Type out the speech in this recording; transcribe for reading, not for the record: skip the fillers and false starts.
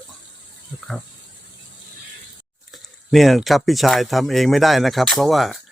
ครับ เนี่ยครับพี่ชายทำเองไม่ได้นะครับ เพราะว่า